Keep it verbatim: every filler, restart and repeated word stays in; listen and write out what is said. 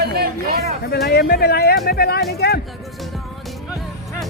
ไม่เป็นไรเอ็มไม่เป็นไรเอ็มไม่เป็นไรในเกม